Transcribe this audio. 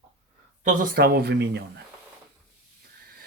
To zostało wymienione.